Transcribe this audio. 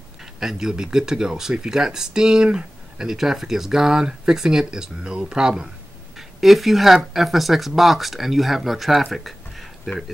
And you'll be good to go. So if you got Steam and the traffic is gone, fixing it is no problem. If you have FSXBoxed and you have no traffic, there